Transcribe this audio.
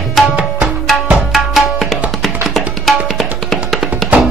(no speech)